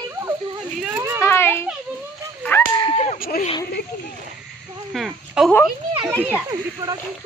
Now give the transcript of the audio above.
High. ଓହୋ।